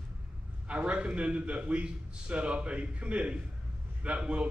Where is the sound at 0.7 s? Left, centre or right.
Right.